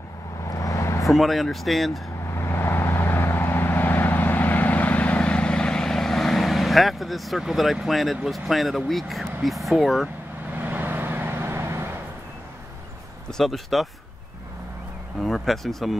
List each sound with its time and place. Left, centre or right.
0.5 s vehicle: left
1.0 s speech: centre
2.3 s vehicle: left; by 10.0 s centre
10.5 s vehicle: right
13.3 s speech: centre
15.1 s speech: centre